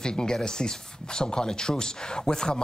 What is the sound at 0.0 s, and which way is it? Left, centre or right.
Speech, centre.